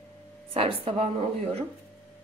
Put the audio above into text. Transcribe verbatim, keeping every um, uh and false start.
Servis tabağına alıyorum.